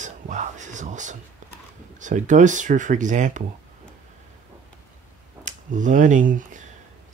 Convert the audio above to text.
Wow, this is awesome. So it goes through, for example, learning.